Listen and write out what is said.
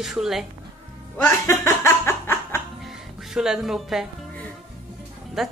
Chulé. O chulé do meu pé. Dá.